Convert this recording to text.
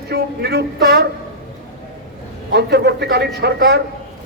চুপ, নিরুত্তর অন্তর্বর্তীকালীন সরকার।